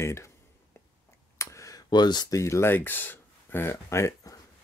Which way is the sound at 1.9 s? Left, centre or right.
Left.